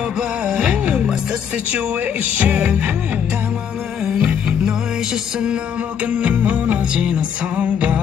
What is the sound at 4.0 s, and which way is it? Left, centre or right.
Music, centre.